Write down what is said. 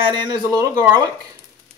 Add in is a little garlic.